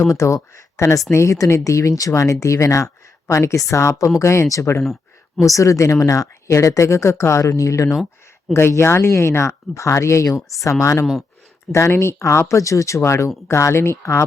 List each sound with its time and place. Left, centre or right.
0.0 s speech: left
8.5 s speech: left
11.0 s speech: centre
11.7 s speech: left